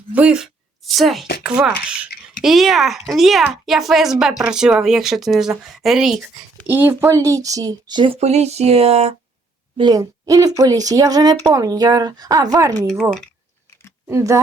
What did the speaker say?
Вбив цей кваш. Я ФСБ працював, якщо ти не знав, рік. І в поліції. Чи в поліції. Блін. Или в поліції, я вже не пам'ятаю. А, в армії, во. Да.